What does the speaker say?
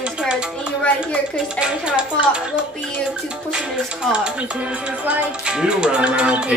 Carrots, and you're right here, because every time I fall, I won't be able to push in this car. You run around.